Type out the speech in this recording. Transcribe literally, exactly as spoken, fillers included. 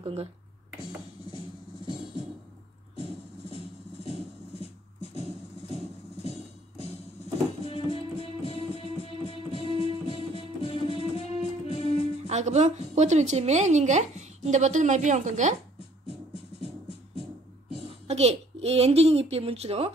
அதுக்கப்புறம் போட்டு வச்சுமே நீங்கள் இந்த பட்டன் மறுபடியும் அமுக்குங்க. ஓகே, எண்டிங் இப்படி முடிச்சிடும்.